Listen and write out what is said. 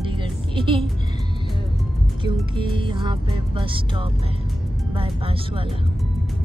चंडीगढ़ की, क्योंकि यहाँ पे बस स्टॉप है बाईपास वाला।